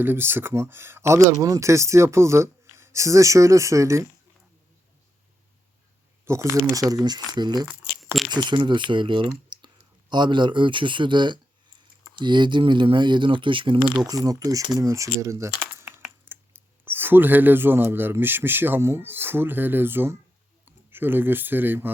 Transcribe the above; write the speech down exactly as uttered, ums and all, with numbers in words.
Bir sıkma. Abiler, bunun testi yapıldı. Size şöyle söyleyeyim. dokuz yüz yirmi beş gümüş püsküllü. Ölçüsünü de söylüyorum. Abiler, ölçüsü de yedi milime, yedi nokta üç milime, dokuz nokta üç milim ölçülerinde. Full helezon abiler. Mişmişi hamur full helezon. Şöyle göstereyim.